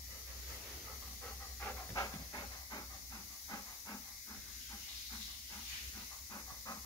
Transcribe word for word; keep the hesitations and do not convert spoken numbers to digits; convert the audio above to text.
(no speech)